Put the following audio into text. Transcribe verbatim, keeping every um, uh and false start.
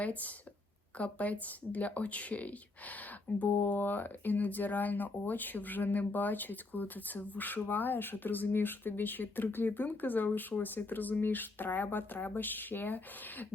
Капець для очей. Бо іноді реально очі вже не бачать, коли ти це вишиваєш, і ти розумієш, що тобі ще три клітинки залишилося, і ти розумієш, треба, треба ще.